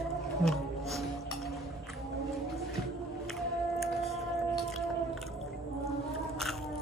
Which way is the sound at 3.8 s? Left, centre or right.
Centre.